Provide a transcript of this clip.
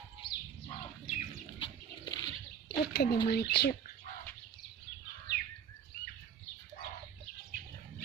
Yat hadi bana çık.